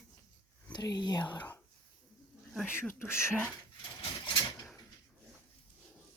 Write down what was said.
3 євро. А що тут ще?